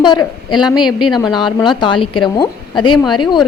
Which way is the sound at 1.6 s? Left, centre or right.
Centre.